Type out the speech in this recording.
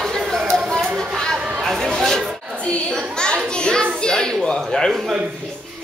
عايزين خالد. Yes، أيوه يا عيون مجدي.